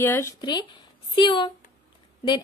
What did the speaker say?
CH3CO. Then.